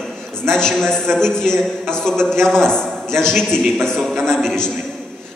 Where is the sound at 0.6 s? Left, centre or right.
Centre.